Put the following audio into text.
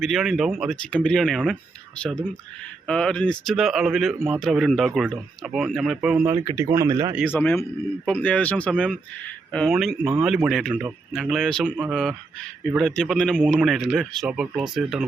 ബിരിയാണി ഉണ്ടാവും, അത് ചിക്കൻ ബിരിയാണിയാണ്. പക്ഷെ അതും ഒരു നിശ്ചിത അളവിൽ മാത്രമേ അവരുണ്ടാക്കുകയുള്ളൂ കേട്ടോ. അപ്പോൾ നമ്മളിപ്പോൾ വന്നാലും കിട്ടിക്കോണമെന്നില്ല. ഈ സമയം ഇപ്പം ഏകദേശം സമയം മോർണിംഗ് 4 മണിയായിട്ടുണ്ടോ. ഞങ്ങൾ ഏകദേശം ഇവിടെ എത്തിയപ്പം തന്നെ 3 മണിയായിട്ടുണ്ട്. ഷോപ്പ് ക്ലോസ് ചെയ്തിട്ടാണ്.